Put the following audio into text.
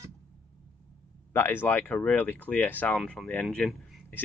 That is like a really clear sound from the engine.